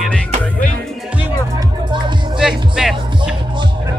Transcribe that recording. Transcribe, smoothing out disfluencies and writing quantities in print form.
We were sixth best.